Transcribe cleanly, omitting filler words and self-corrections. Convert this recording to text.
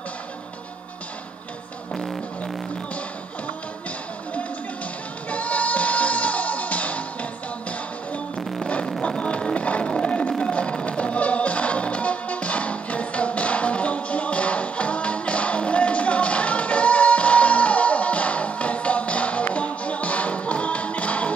Can't stop now, don't you know? I never gonna let you go. Don't go. Can't stop now, don't you know? I never gonna let you go. Can't stop now, don't you know? I never gonna let you go. Don't go. Can't stop now, don't you know? I never gonna.